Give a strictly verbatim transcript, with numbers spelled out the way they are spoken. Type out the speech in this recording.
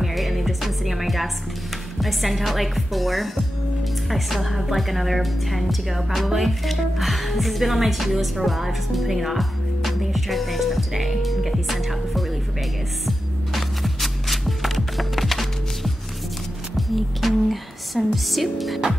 Married, and they've just been sitting on my desk. I sent out like four. I still have like another ten to go probably. This has been on my to-do list for a while. I've just been putting it off. I think I should try to finish them today and get these sent out before we leave for Vegas. Making some soup.